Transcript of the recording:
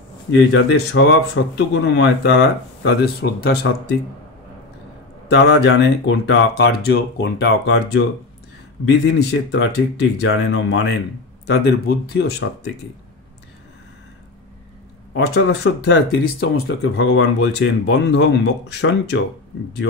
যে যাদের স্বভাব সত্যগুণময় তারা, তাদের শ্রদ্ধা সাত্ত্বিক, তারা জানে কোনটা কার্য কোনটা অকার্য, বিধিনিষেধ তারা ঠিক ঠিক জানেন ও মানেন, তাদের বুদ্ধিও সাত্ত্বিকই। অষ্টাদশ অধ্যায় 30তম শ্লোকে ভগবান বলছেন, বন্ধং মোক্ষঞ্চ।